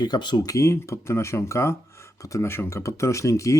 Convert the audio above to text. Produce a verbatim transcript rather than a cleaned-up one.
Kapsułki pod te nasionka, pod te nasionka, pod te roślinki.